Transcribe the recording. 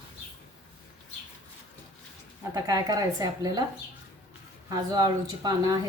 आता काय करायचं आहे आपल्याला, हा जो आळूची पानं आहे.